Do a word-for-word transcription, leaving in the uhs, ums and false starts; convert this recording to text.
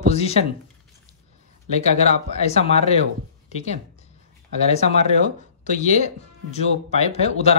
Position, like अगर आप ऐसा मार रहे हो, ठीक है, अगर ऐसा मार रहे हो तो ये जो पाइप है उधर।